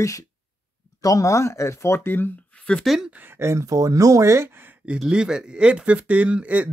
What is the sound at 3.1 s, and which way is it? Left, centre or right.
Speech, right.